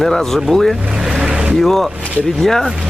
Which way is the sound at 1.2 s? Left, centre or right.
Right.